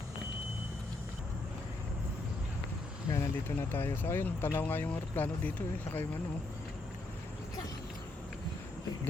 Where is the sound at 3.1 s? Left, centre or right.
Left.